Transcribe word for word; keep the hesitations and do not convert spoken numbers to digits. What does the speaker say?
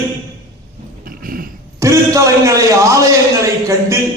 திருத்தலங்களை ஆலயங்களை கண்டு.